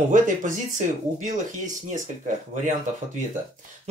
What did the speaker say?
В этой позиции у белых есть несколько вариантов ответа.